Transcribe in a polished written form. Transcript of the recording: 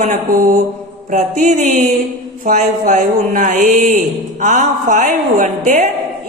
మనకు ప్రతిదీ 5 5 ఉన్నాయి. ఆ 5 అంటే.